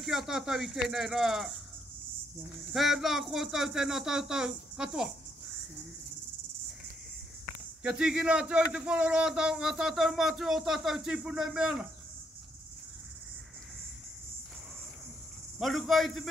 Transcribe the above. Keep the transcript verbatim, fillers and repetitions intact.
Ki a tātou i tēnei rā. Tēnā koutou, tēnā tātou katoa. Kia tīkina atu au te kōrero a tā, ngā tātou mātua o tātou tīpuna e mea ana. Manuka i te.